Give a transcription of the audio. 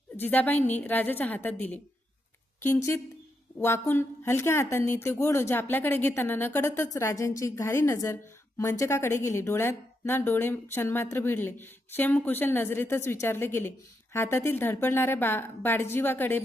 जिजाबाईंनी राजाच्या हातात दिले. किंचित वाकून हलक्या हातांनी ते गोड ओझे आपल्याकडे घेताना नकळतच राजांची घारी नजर मंचकाकडे गेली. डोळ्यांना डोळे क्षणमात्र भिडले. क्षेमकुशल नजरेतच विचारले गेले. हातातील धडपडणाऱ्या बाळजीवाकडे.